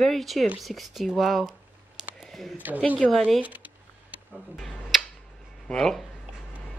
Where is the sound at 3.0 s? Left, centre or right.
Left.